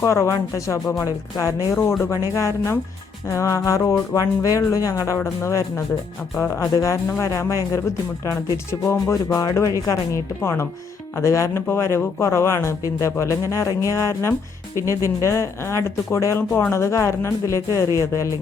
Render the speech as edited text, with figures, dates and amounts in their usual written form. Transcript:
കുറവാണ് കേട്ടോ ശോഭ മോളിലേക്ക്. കാരണം ഈ റോഡ് പണി കാരണം ആ road one way ഉള്ളൂ ഞങ്ങളുടെ അവിടെ നിന്ന് വരുന്നത്. അപ്പോൾ അത് കാരണം വരാൻ ഭയങ്കര ബുദ്ധിമുട്ടാണ്. തിരിച്ചു പോകുമ്പോൾ ഒരുപാട് വഴി കറങ്ങിയിട്ട് പോകണം. അത് കാരണം ഇപ്പോൾ വരവ് കുറവാണ്. പിന്നെ ഇതേപോലെ ഇങ്ങനെ ഇറങ്ങിയ കാരണം പിന്നെ ഇതിന്റെ അടുത്ത് കൂടെയാണ് പോണത് കാരണമാണ് ഇതിലേക്ക് കയറിയത്. അല്ലെങ്കിൽ.